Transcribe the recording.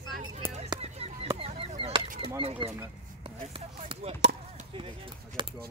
All right, come on over on that. All right. What? I got you all.